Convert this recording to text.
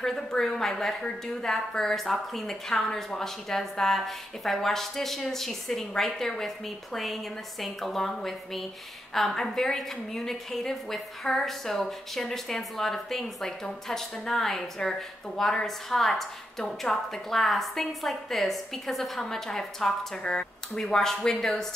Her the broom, I let her do that first. I'll clean the counters while she does that. If I wash dishes, she's sitting right there with me, playing in the sink along with me. I'm very communicative with her, so she understands a lot of things like don't touch the knives, or the water is hot, don't drop the glass, things like this because of how much I have talked to her. We wash windows.